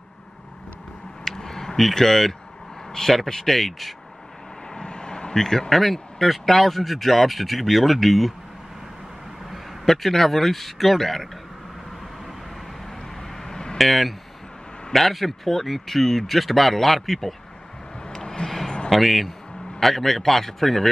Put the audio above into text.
You could set up a stage. You could, I mean, there's thousands of jobs that you could be able to do, but you're not really skilled at it. And that is important to just about a lot of people. I mean, I can make a pasta primavera.